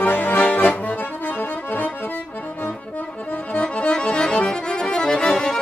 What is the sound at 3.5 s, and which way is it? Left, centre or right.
Accordion, left.